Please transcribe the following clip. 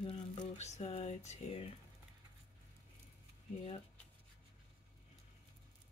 On both sides here. Yep.